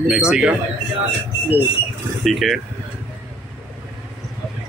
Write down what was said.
Maxi का, ठीक है।